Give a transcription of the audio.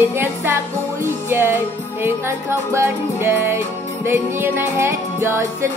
Nhìn em xa cuối về, hiện anh không bên đề, tình yêu này hết rồi xin.